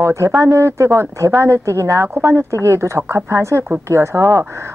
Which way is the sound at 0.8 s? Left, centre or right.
Right.